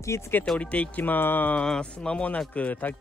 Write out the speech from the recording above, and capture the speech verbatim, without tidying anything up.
気ぃつけて降りていきます。まもなく滝。